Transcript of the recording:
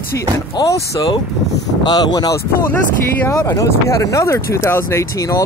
And also, when I was pulling this key out, I noticed we had another 2018 all.